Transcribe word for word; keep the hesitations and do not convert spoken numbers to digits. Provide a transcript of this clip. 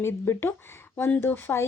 ಇದ್ಬಿಟ್ಟು ಒಂದು ಫೈವ್.